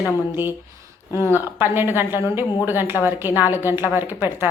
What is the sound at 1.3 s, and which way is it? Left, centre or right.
Speech, right.